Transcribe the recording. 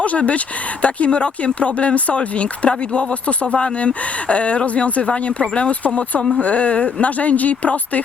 Może być takim rokiem problem solving, prawidłowo stosowanym rozwiązywaniem problemu z pomocą narzędzi prostych.